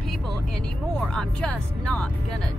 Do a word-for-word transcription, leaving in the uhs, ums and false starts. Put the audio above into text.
People anymore. I'm just not gonna.